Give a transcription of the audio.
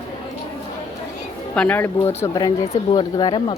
పనోళ్ళు బోరు శుభ్రం చేసి బోరు ద్వారా.